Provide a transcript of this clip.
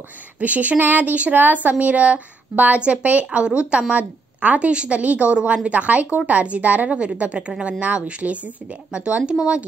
ವಿಶೇಷ ನ್ಯಾಯಾಧೀಶರ ಸಮೀರ್ ಬಾಜಪೆ ಅವರು ತಮ್ಮ ಆದೇಶದಲ್ಲಿ ಗೌರವಾನ್ವಿತ ಹೈಕೋರ್ಟ್ ಅರ್ಜಿದಾರರ ವಿರುದ್ಧ ಪ್ರಕರಣವನ್ನು ವಿಶ್ಲೇಷಿಸಿದೆ ಮತ್ತು ಅಂತಿಮವಾಗಿ.